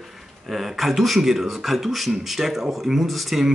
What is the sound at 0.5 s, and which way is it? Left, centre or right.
Speech, centre.